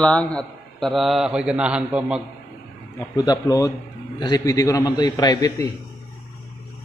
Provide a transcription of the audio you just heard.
Lang at para ako'y ganahan pa mag upload kasi pwede ko naman to i-private eh.